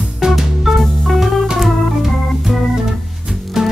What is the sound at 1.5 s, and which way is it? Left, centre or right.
Organ, centre.